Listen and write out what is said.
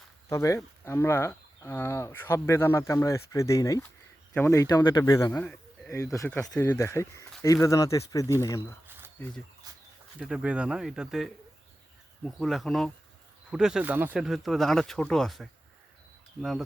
তবে আমরা সব বেদানাতে আমরা স্প্রে দিই নাই। যেমন এইটা আমাদের একটা বেদানা, এই দর্শক কাছ থেকে যদি দেখাই, এই বেদানাতে স্প্রে দিই নাই আমরা। এই যে এটা একটা বেদানা, এটাতে মুকুল এখনও ফুটেছে, দানা সেট হয়েছে, তবে দানাটা ছোটো আছে, দানাটা।